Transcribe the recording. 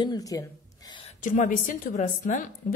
Үлкен. 25-тен түбір астынан.